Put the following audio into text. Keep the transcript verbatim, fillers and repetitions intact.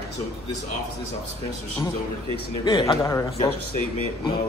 So this office, this office Spencer, she's mm-hmm. over the case and everything. Yeah, I got her info. You got your statement and mm-hmm. all.